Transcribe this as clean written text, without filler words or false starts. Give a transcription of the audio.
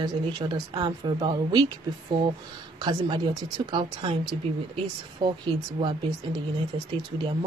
In each other's arm for about a week before Kazim Adeoti took out time to be with his four kids who are based in the United States with their